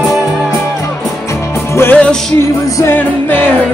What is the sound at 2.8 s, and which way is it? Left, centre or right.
Music, left.